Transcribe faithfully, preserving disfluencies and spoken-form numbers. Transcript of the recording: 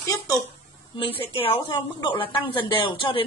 Tiếp tục mình sẽ kéo theo mức độ là tăng dần đều cho đến.